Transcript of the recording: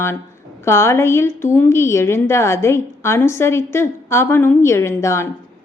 காலையில் தூங்கி எழுந்த அதை அனுசரித்து அவனும் எழுந்தான்.